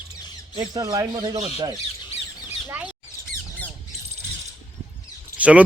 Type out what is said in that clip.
એક સર લાઈનમાં થઈ જાઓ બધાય. ચલો.